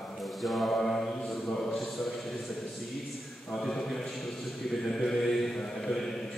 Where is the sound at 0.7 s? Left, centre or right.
Centre.